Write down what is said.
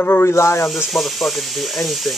Never rely on this motherfucker to do anything.